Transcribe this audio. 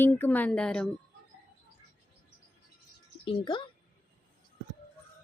Pink మందారం, ఇంకా.